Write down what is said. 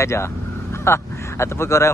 Ajar. Ataupun korang.